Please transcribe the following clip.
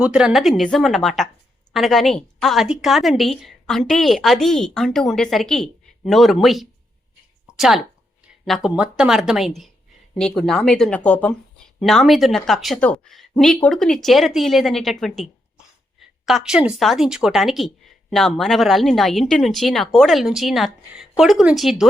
కూతురన్నది నిజమన్నమాట అనగానే, అది కాదండి, అంటే అది అంటూ ఉండేసరికి, నోరు ముయ్, చాలు, నాకు మొత్తం అర్థమైంది. నీకు నా మీదున్న కోపం, నా మీదున్న కక్షతో నీ కొడుకుని చేరతీయలేదనేటటువంటి కక్షను సాధించుకోటానికి నా మనవరాల్ని నా ఇంటి నుంచి, నా కోడల నుంచి, నా కొడుకు నుంచి.